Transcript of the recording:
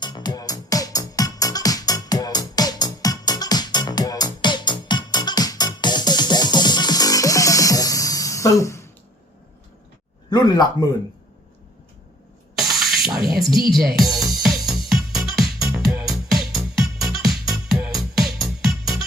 ตึบ รุ่นหลักหมื่น Sorry ass DJ.